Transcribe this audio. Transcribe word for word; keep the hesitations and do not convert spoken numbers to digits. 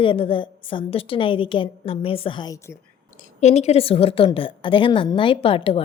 എന്നത് സന്തുഷ്ടനായിരിക്കാൻ നമ്മെ സഹായിക്കും. എനിക്കൊരു സുഹൃത്തുണ്ട്. അദ്ദേഹം നന്നായി പാട്ട് പാടും.